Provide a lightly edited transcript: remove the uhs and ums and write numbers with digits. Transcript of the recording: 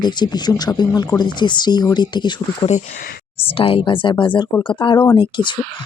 দেখছি ভীষণ shopping mall করে দিচ্ছে, শ্রীহরি থেকে শুরু করে স্টাইল বাজার, বাজার কলকাতা, আরও অনেক কিছু।